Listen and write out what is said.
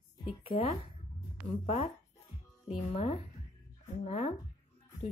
3, 4, 5, 6,